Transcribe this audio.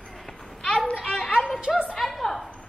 Adna choose adno.